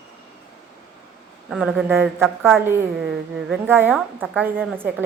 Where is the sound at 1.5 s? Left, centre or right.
Centre.